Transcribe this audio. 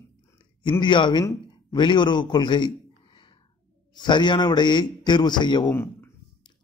இந்தியாவின் வெளியுறவுக் கொள்கை. சரியான விடையை தேர்வு செய்யவும்.